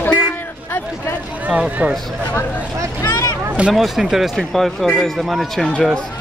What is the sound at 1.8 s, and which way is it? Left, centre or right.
Speech, right.